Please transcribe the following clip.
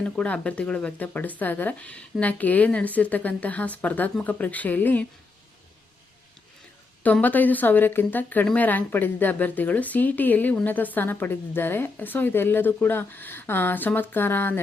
ಕೂಡ ಅಭ್ಯರ್ಥಿಗಳು ವ್ಯಕ್ತಪಡಿಸ್ತಾ ಇದ್ದಾರೆ. ಇನ್ನು ಕೆಎ ನಡೆಸಿರ್ತಕ್ಕಂತಹ ಸ್ಪರ್ಧಾತ್ಮಕ ಪರೀಕ್ಷೆಯಲ್ಲಿ 95,000ಕ್ಕಿಂತ ಕಡಿಮೆ ರ್ಯಾಂಕ್ ಪಡೆದಿದ್ದ ಅಭ್ಯರ್ಥಿಗಳು ಸಿಇಟಿಯಲ್ಲಿ ಉನ್ನತ ಸ್ಥಾನ ಪಡೆದಿದ್ದಾರೆ. ಸೊ ಇದೆಲ್ಲದೂ ಕೂಡ ಚಮತ್ಕಾರ.